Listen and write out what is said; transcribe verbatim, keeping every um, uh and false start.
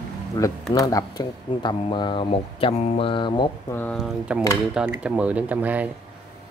Lực nó đập chắc tầm một trăm mốt, một trăm mười Newton, một trăm mười đến một trăm hai mươi.